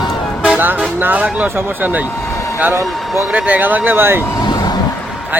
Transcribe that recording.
না লাগলেও সমস্যা নাই, কারণ পকেটে টাকা থাকলে ভাই।